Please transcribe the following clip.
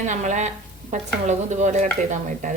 നമ്മളെ പച്ചമുളകും ഇതുപോലെ കട്ട് ചെയ്താൽ മതി.